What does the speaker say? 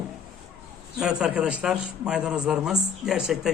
Evet arkadaşlar, maydanozlarımız gerçekten